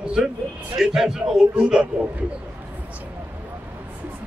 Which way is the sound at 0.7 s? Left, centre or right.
Centre.